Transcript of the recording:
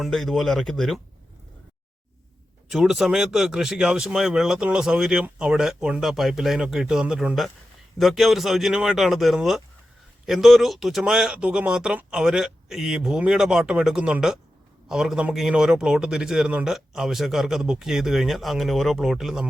ഇതുപോലെ ഇറക്കി തരും. ചൂട് സമയത്ത് കൃഷിക്ക് ആവശ്യമായ വെള്ളത്തിനുള്ള സൗകര്യം അവിടെ ഉണ്ട്. പൈപ്പ് ലൈനൊക്കെ ഇട്ട് തന്നിട്ടുണ്ട്. ഇതൊക്കെ അവർ സൗജന്യമായിട്ടാണ് തരുന്നത്. എന്തോ ഒരു തുച്ഛമായ തുക മാത്രം അവർ ഈ ഭൂമിയുടെ പാട്ടം എടുക്കുന്നുണ്ട്. അവർക്ക് നമുക്കിങ്ങനെ ഓരോ പ്ലോട്ട് തിരിച്ചു തരുന്നുണ്ട്. ആവശ്യക്കാർക്ക് അത് ബുക്ക് ചെയ്ത് കഴിഞ്ഞാൽ അങ്ങനെ ഓരോ പ്ലോട്ടിൽ നമുക്ക്.